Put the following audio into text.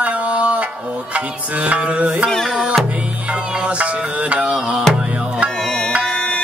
よおきつるよへよしゅらよ。